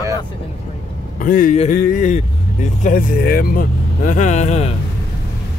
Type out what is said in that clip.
I'm not sitting in this rain. It says him.